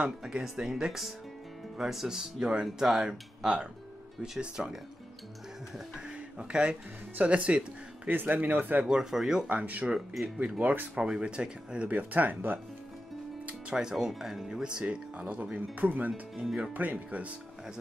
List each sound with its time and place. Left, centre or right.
0.2 s speech: centre
5.9 s speech: centre
8.1 s speech: right
8.8 s speech: centre
9.5 s speech: right
9.9 s speech: centre
10.6 s speech: right
11.0 s speech: centre; by 12.5 s right
13.7 s speech: centre